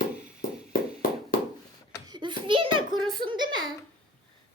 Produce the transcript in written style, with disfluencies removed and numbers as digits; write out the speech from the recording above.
Üfleyeyim de kurusun, değil mi?